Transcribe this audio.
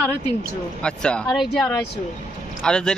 350। আচ্ছা। আর এইটা 250। আর।